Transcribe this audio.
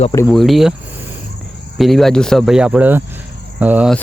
આપણી બોયડી છે. પેલી બાજુ છે ભાઈ આપણે.